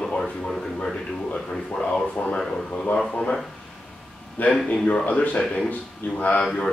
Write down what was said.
Or if you want to convert it to a 24-hour format or a 12-hour format. Then in your other settings, you have your